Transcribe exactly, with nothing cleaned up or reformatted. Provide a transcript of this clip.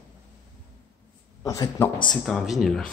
En fait, non, c'est un vinyle.